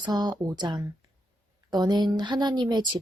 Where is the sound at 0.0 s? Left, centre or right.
Right.